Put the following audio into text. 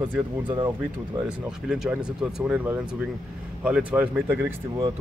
Passiert, wo uns dann auch wehtut, weil es sind auch spielentscheidende Situationen, weil wenn du gegen Halle 12 Meter kriegst, die wo ein